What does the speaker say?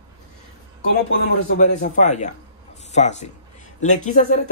¿Cómo podemos resolver esa falla? Fácil. Le quise hacer este